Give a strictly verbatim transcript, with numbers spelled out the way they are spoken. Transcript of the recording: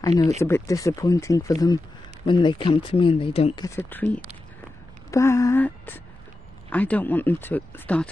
I know it's a bit disappointing for them when they come to me and they don't get a treat, but I don't want them to start.